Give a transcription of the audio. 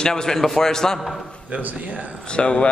Mishnah was written before Islam. Yeah. So.